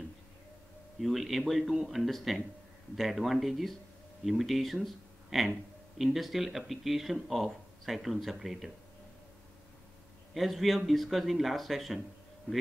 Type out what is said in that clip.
You will able to understand the advantages, limitations and industrial application of cyclone separator. As we have discussed in last session,